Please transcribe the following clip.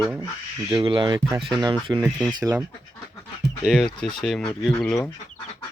যেগুলো আমি খাসি নাম শুনে কিনছিলাম, এই হচ্ছে সেই মুরগিগুলো।